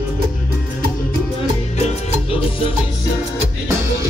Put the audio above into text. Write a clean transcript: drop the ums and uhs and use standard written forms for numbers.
Vamos a misa, niña bonita.